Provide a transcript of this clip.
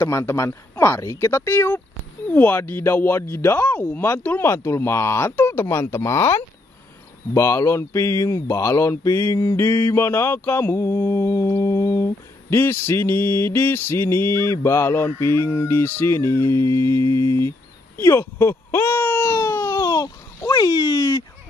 teman-teman. Mari kita tiup. Wadidaw, wadidaw, mantul, mantul, mantul teman-teman. Balon pink, balon pink, di mana kamu? Di sini, di sini, balon pink di sini. Yo ho ho. Wih,